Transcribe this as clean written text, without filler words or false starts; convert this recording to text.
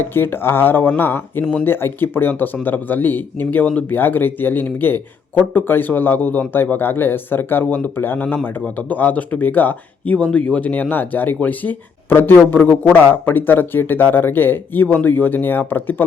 Kit ಆಹಾರವನ್ನು ಇನ್ನು ಮುಂದೆ ಅಕ್ಕಿ ಪಡೆಯುವಂಥ ಸಂದರ್ಭದಲ್ಲಿ ನಿಮಗೆ ಒಂದು ಬ್ಯಾಗ್ ರೀತಿಯಲ್ಲಿ ನಿಮಗೆ ಕೊಟ್ಟು ಕಳಿಸಲಾಗುವುದು ಅಂತ ಇವಾಗಲೇ ಸರ್ಕಾರವು ಒಂದು ಪ್ಲ್ಯಾನನ್ನು ಮಾಡಿರುವಂಥದ್ದು. ಆದಷ್ಟು ಬೇಗ ಈ ಒಂದು ಯೋಜನೆಯನ್ನು ಜಾರಿಗೊಳಿಸಿ ಪ್ರತಿಯೊಬ್ಬರಿಗೂ ಕೂಡ ಪಡಿತರ ಚೀಟಿದಾರರಿಗೆ ಈ ಒಂದು ಯೋಜನೆಯ ಪ್ರತಿಫಲ.